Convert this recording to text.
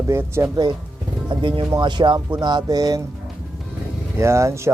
Siyempre, andyan yung mga shampoo natin. Yan,